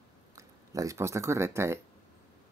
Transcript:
La risposta corretta è